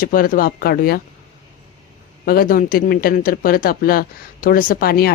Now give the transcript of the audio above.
परत वाफ काढूया. बघा, 2-3 मिनटानंतर परत आपला थोडंसं पाणी.